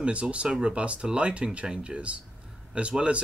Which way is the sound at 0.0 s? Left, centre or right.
Right.